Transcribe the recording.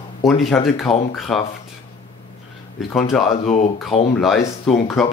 Und ich hatte kaum Kraft. Ich konnte also kaum Leistung,